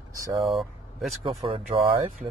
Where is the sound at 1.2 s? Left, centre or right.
Right.